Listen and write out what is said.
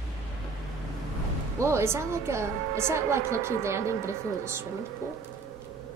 Whoa, is that like Lucky Landing, but if it was a swimming pool?